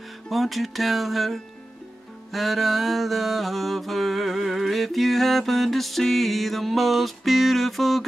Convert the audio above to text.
Won't you tell her that I love her? If you happen to see the most beautiful